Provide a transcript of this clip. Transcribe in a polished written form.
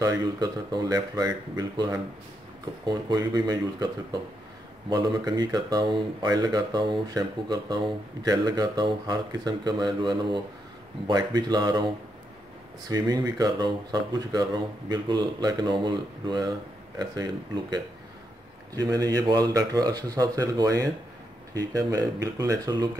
Use कर सकता हूँ, लेफ़्ट राइट बिल्कुल कोई भी मैं यूज़ कर सकता हूँ। बालों में कंघी करता हूँ, ऑयल लगाता हूँ, शैम्पू करता हूँ, जेल लगाता हूँ, हर किस्म का मैं जो है ना वो बाइक भी चला रहा हूँ, स्विमिंग भी कर रहा हूँ, सब कुछ कर रहा हूँ, बिल्कुल लाइक नॉर्मल जो है ऐसे लुक है जी। मैंने ये बाल डॉक्टर अरशद साहब से लगवाए हैं, ठीक है, मैं बिल्कुल नेचुरल लुक।